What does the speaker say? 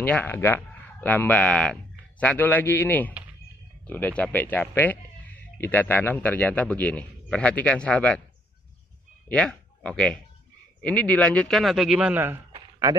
Agak lambat. Satu lagi ini sudah capek-capek kita tanam, ternyata begini. Perhatikan sahabat. Ya, oke. Ini dilanjutkan atau gimana? Ada.